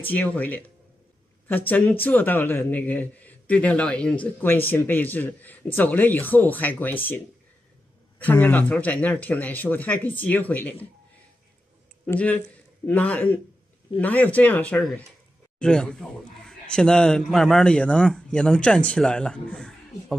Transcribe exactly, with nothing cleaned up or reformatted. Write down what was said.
接回来了，他真做到了那个对待老人关心备至，走了以后还关心，看见老头在那儿挺难受的，还给接回来了。你这哪哪有这样事儿啊？是，现在慢慢的也能也能站起来了。我。